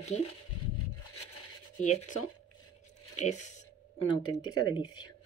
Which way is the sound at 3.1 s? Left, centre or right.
Left.